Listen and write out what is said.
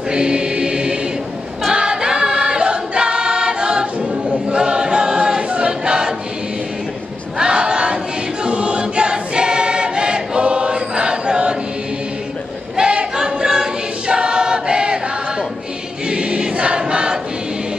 Free. Ma da lontano giungono i soldati, avanti tutti assieme coi padroni, e contro gli scioperanti disarmati.